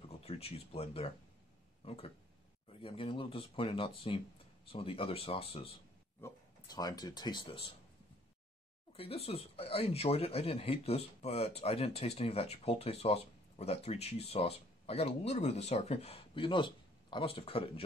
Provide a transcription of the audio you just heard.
Typical three cheese blend there. Okay. But again, I'm getting a little disappointed not seeing some of the other sauces. Well, time to taste this. Okay, this is, I enjoyed it. I didn't hate this, but I didn't taste any of that chipotle sauce or that three cheese sauce. I got a little bit of the sour cream, but you notice I must have cut it in